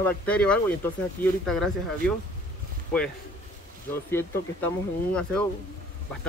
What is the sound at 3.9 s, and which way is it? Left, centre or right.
Speech, centre.